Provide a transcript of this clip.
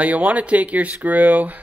Now you'll want to take your screw,